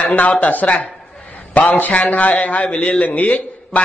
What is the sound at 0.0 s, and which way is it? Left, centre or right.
A man's voice, left.